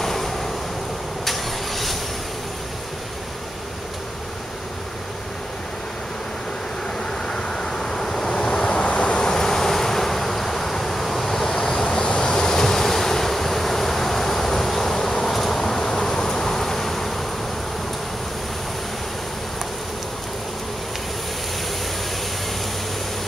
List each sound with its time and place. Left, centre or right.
0.0 s vehicle: centre
7.2 s vehicle: left
8.7 s vehicle: left
9.2 s vehicle: centre